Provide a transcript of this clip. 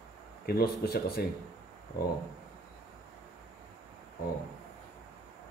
Kinlose ko siya kasi. Oh. Oh.